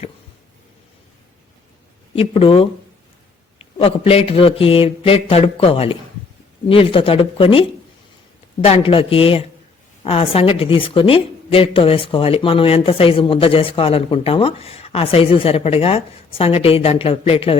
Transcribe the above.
ఇప్పుడు ఒక ప్లేట్లోకి ప్లేట్ తడుపుకోవాలి. నీళ్ళతో తడుపుకొని దాంట్లోకి ఆ సంగటి తీసుకొని గరిటతో వేసుకోవాలి. మనం ఎంత సైజు ముద్ద చేసుకోవాలనుకుంటామో ఆ సైజు సరిపడగా సంగటి దాంట్లో ప్లేట్లో.